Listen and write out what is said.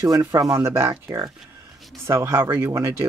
To and from on the back here. So however you want to do.